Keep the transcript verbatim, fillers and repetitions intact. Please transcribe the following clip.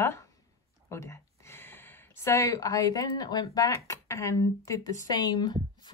Oh dear. So I then went back and did the same.